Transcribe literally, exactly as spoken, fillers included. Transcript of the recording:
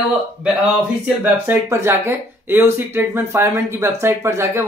वो official website पर जाके, ए ओ सी ट्रेडमैन फायरमैन की वेबसाइट पर जाके।